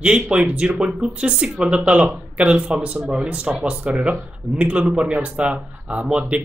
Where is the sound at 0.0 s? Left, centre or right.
Centre.